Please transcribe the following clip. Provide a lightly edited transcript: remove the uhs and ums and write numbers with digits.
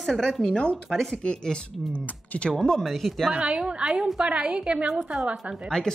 El Redmi Note parece que es un chiche bombón, me dijiste, Ana. Bueno, hay un par ahí que me han gustado bastante. Hay que